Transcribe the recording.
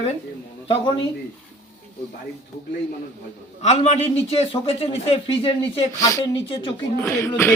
তখনই ওই বাড়ি ঢুকলেই মানুষ ভয় পাবে। আলমারির নিচে, শোকেসের নিচে, ফ্রিজের নিচে, খাটের নিচে, চৌকির নিচে এগুলো।